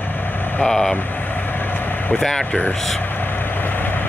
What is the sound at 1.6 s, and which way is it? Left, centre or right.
Vehicle, left.